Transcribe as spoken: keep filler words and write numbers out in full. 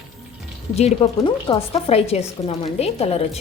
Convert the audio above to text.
జీడిపప్పును కాస్త ఫ్రై చేసుకుందామండి కలర్ వచ్చి.